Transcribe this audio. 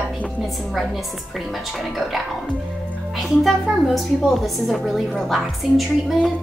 Pinkness and redness is pretty much gonna go down. I think that for most people, this is a really relaxing treatment.